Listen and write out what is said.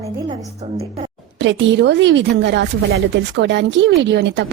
అనేది లభిస్తుంది. ప్రతిరోజు ఈ విధంగా రాశి ఫలాలు తెలుసుకోవడానికి వీడియోని తప్ప.